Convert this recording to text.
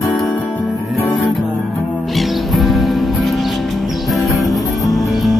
Am I?